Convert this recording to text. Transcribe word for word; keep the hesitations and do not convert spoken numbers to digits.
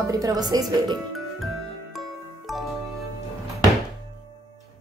Vou abrir pra vocês verem.